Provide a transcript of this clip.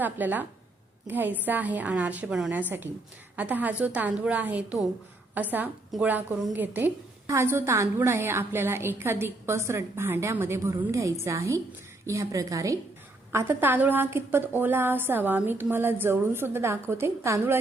आपल्याला घ्यायचा आहे अनारसे बनवण्यासाठी. आता हा जो तांदूळ आहे तो असा गोळा करून घेते. हा जो तांदूळ आहे आपल्याला एखादी पसरट भांड्यामध्ये भरून घ्यायचा आहे ह्या प्रकारे. आता तांदूळ हा कितपत ओला असावा मी तुम्हाला जवळून सुद्धा दाखवते. तांदूळ.